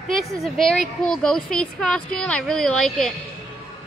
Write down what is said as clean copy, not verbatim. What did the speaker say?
This is a very cool Ghostface costume. I really like it.